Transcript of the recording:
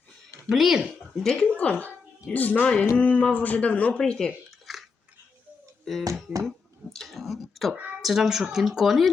Блін, де Кінг-Конг? Не знаю, він мав вже давно прийти. Угу. Стоп, це там що, Кінг-Конг?